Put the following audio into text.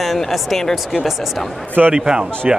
Than a standard scuba system. 30 pounds, yeah.